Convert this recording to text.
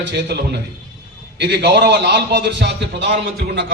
చేతుల్లో ఉన్నది. ఇది గౌరవ లాల్ బహదూర్ శాస్త్రి ప్రధానమంత్రి ఉన్న.